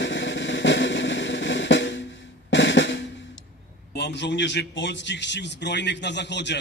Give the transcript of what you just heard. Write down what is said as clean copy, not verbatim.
Wołam żołnierzy polskich sił zbrojnych na zachodzie.